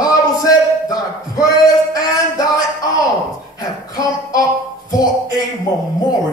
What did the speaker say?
Bible said, thy prayers and thy alms have come up for a memorial.